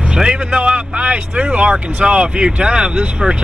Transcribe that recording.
So even though I passed through Arkansas a few times, this is the first